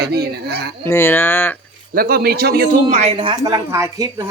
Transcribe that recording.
นี่นะฮะ นี่นะ แล้วก็มีช่อง YouTube ใหม่นะฮะกำลังถ่ายคลิปนะฮะ